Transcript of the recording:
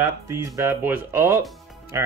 Wrap these bad boys up.